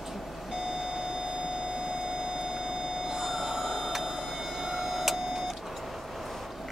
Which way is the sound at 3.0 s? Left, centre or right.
Centre.